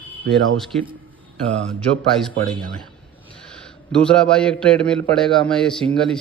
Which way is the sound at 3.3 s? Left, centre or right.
Centre.